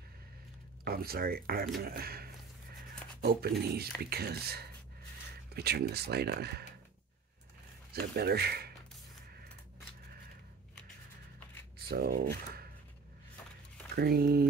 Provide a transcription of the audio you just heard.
I'm sorry, I'm gonna open these because, let me turn this light on. Is that better? So, green.